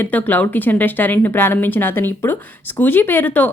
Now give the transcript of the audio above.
cloud kitchen రెస్టారెంట్ను ప్రారంభించిన అతను ఇప్పుడు స్కూజీ పేరుతో